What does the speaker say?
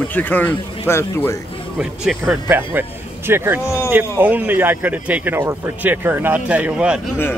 When Chick Hearn passed away. When Chick Hearn passed away. Chick Hearn, if only I could have taken over for Chick Hearn, I'll tell you what.